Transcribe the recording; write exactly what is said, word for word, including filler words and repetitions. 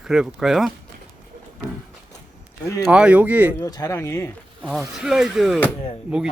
그래 볼까요? 저희 아, 여기- 요, 요 자랑이 아, 슬라이드 예, 목이.